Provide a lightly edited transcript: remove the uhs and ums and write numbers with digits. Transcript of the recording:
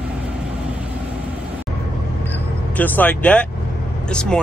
Just like that, it's morning.